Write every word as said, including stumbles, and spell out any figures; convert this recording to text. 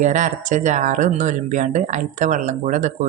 അരച്ച ജാറ് ഒന്ന് ഒലുമ്പിയാണ്ട് അതിലത്തെ വെള്ളം കൂടെ ഇതൊക്കെ.